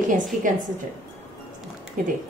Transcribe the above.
देखें इसकी कंसिस्टेंसी, ये देखिए।